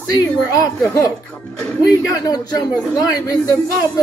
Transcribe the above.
See, we're off the hook. We got no troubles. Life is the